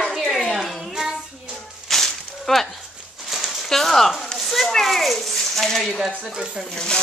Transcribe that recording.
Miriam. What? Cool. Slippers. I know you got slippers from your mom.